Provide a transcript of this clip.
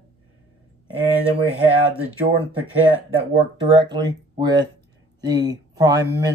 And then we have the Jordan Paquette that worked directly with the Prime